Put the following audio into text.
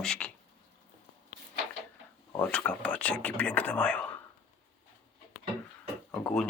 Oczka, patrzcie, jakie piękne mają. Ogólnie.